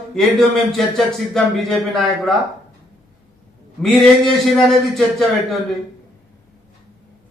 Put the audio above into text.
ఏంటో మేము చర్చకు సిద్ధం. బీజేపీ నాయకుడా, మీరేం చేసిండ్రు అనేది చర్చ పెట్టండి.